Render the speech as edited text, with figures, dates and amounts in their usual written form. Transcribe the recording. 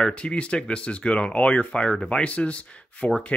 TV Stick. This is good on all your Fire devices, 4K,